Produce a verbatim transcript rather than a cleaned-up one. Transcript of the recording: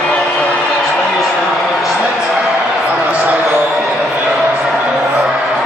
Anna Seidel.